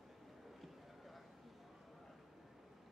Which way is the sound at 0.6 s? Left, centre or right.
Centre.